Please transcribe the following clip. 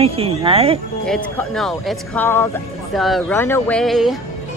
Right? It's called, no, it's called the Runaway.